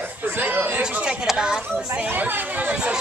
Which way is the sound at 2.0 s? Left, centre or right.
Right.